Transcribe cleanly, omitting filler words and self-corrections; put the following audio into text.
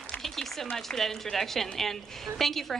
Thank you so much for that introduction, and thank you for